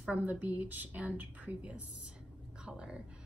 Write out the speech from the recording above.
From the Beach and previous color.